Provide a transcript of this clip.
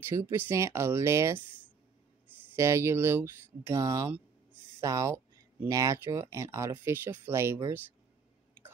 2% or less cellulose gum, salt, natural and artificial flavors.